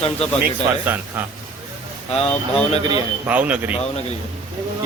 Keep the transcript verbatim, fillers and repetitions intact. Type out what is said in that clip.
Mix फरसाण हां. हा भावनगरी आहे. भावनगरी. भावनगरी आहे.